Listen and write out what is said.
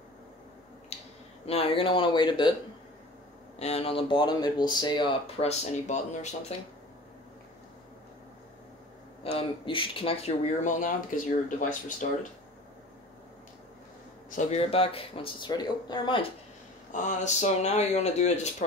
Now you're going to want to wait a bit, and on the bottom it will say press any button or something. You should connect your Wii Remote now because your device restarted. So I'll be right back once it's ready. Oh, never mind. So now you want to do it, just press